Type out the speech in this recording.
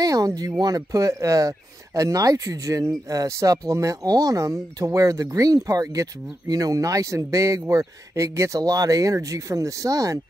You want to put a nitrogen supplement on them to where the green part gets, you know, nice and big, where it gets a lot of energy from the sun.